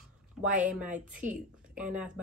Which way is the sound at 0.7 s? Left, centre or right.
Centre.